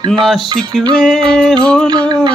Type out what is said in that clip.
ना शिकवे होना.